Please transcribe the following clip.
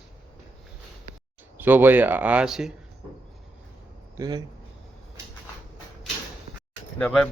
જો ભાઈ, આ છે ને ભાઈ.